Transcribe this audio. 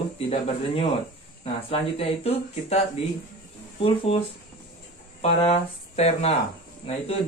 Tidak berdenyut. Nah, selanjutnya itu kita di pulvus parasternal. Nah, itu